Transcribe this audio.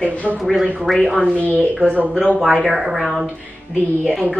They look really great on me. It goes a little wider around the ankle.